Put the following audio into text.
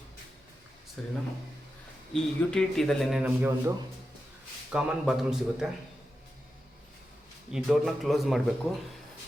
ಸರಿನಾ? ಈ ಯುಟಿಲಿಟಿದಲ್ಲೇ ನಮಗೆ ಒಂದು ಕಾಮನ್ ಬಾತ್ರೂಮ್ ಸಿಗುತ್ತೆ. ಈ ಡೋರ್ನ ಕ್ಲೋಸ್ ಮಾಡಬೇಕು.